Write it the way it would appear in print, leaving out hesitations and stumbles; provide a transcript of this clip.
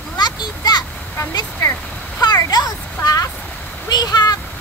Lucky Duck from Mr. Pardoe's class, we have